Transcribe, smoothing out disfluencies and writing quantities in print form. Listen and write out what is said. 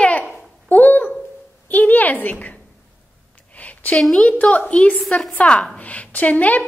Um in jezik. Če ni to iz srca, če ne.